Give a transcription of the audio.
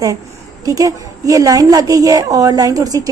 है, ठीक है। ये लाइन लग गई है और लाइन थोड़ी सी।